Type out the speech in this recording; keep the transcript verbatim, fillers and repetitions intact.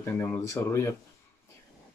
Pretendemos desarrollar.